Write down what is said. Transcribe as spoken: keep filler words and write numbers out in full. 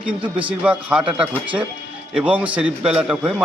কিন্তু বেশিরভাগ heart attack হচ্ছে এবং সেরিব্রাল অ্যাটাক হয়ে।